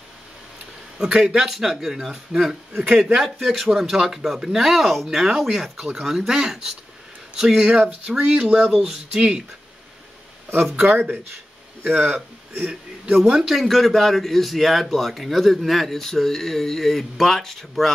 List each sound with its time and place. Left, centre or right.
0.9 s speech: centre
1.5 s a man's voice: centre
11.8 s speech: centre
13.3 s speech: centre
13.7 s a man's voice: centre